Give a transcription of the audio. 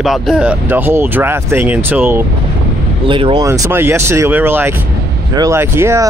About the whole draft thing until later on. Somebody yesterday, they were like, yeah,